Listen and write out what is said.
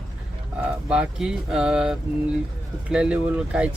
बाकी कुठल्या लेवलवर काय.